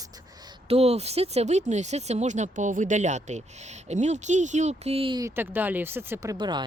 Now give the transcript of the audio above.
То все це видно і все це можна повидаляти. Мілкі гілки і так далі, все це прибираємо.